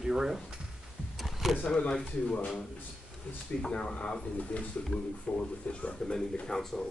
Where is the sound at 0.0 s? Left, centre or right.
Centre.